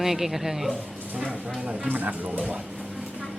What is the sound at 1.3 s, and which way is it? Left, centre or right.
Speech, right.